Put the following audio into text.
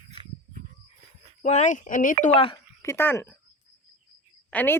ไว้อันนี้ตัวพี่ตั้น อันนี้